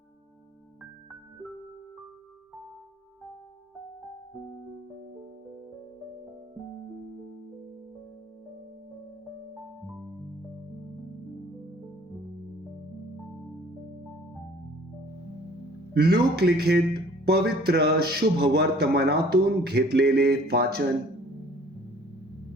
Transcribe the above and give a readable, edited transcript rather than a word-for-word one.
Look लिखित पवित्र शुभवर्तमानातून घेतलेले वाचन.